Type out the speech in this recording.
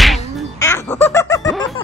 อ้าว